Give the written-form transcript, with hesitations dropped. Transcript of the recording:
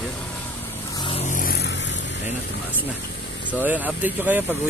Ayan na, tumaas na. So ayan, update ko kayo pag uwi.